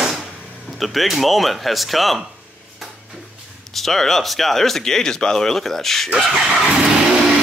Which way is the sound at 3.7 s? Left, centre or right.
Centre.